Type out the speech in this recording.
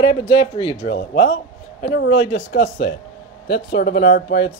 What happens after you drill it? Well, I never really discussed that. That's sort of an art by itself.